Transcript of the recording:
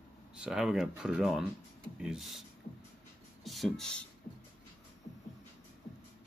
So how we're going to put it on is, since